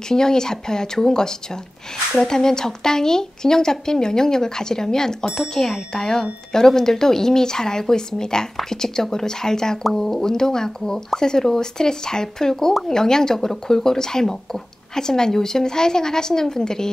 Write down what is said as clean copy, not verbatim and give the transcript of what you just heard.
균형이 잡혀야 좋은 것이죠. 그렇다면 적당히 균형 잡힌 면역력을 가지려면 어떻게 해야 할까요? 여러분들도 이미 잘 알고 있습니다. 규칙적으로 잘 자고 운동하고 스스로 스트레스 잘 풀고 영양적으로 골고루 잘 먹고. 하지만 요즘 사회생활 하시는 분들이